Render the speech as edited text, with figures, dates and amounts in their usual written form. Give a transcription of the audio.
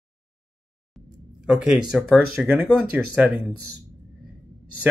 Okay, so first you're going to go into your settings.